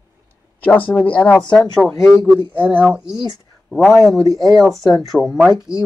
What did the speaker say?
Justin with the NL Central, Haig with the NL East, Ryan with the AL Central, Mike E.